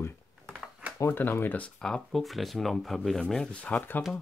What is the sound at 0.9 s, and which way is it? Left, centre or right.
Speech, left.